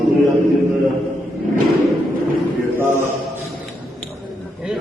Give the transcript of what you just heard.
Janë.